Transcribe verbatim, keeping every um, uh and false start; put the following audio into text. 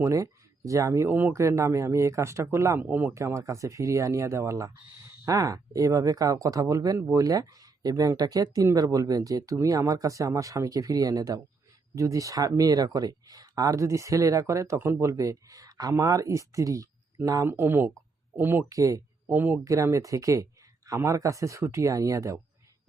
মনে যে আমি অমুকের নামে আমি এই কাজটা করলাম, অমুককে আমার কাছে ফিরিয়ে আনিয়ে দেওয়ালা। হ্যাঁ, এইভাবে কথা বলবেন। বললে এই ব্যাংকটাকে তিনবার বলবেন যে তুমি আমার কাছে আমার স্বামীকে ফিরিয়ে এনে দাও, যদি মেয়েরা করে। আর যদি ছেলেরা করে তখন বলবে আমার স্ত্রী নাম অমুক, অমুককে অমুক গ্রামে থেকে আমার কাছে ছুটিয়ে আনিয়া দাও।